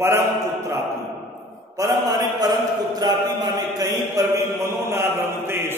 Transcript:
परम कुत्रापि, परम माने परम, कुत्रापि माने कहीं पर भी, मनो ना रमते।